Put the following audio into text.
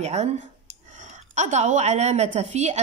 أضع علامة في.